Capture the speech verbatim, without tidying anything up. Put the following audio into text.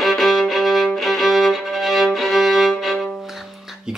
You